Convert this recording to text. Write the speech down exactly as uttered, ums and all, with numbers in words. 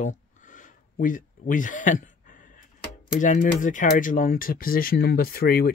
We, we then we then move the carriage along to position number three, which